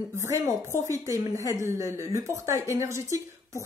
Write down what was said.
Vraiment profitez من هاد le portail énergétique. Pour.